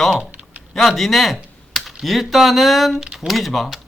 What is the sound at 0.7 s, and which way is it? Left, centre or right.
Speech, centre.